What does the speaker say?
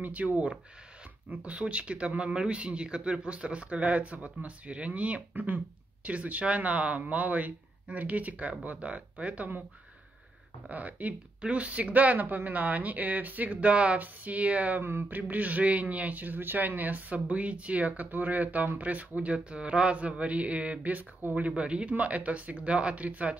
Метеор. Кусочки там малюсенькие, которые просто раскаляются в атмосфере. Они чрезвычайно малой энергетикой обладают. Поэтому и плюс всегда, я напоминаю, всегда все приближения, чрезвычайные события, которые там происходят разово, без какого-либо ритма, это всегда отрицательно.